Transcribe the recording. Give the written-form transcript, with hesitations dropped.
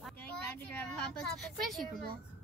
Going down to Grandma Papa's for Super Bowl.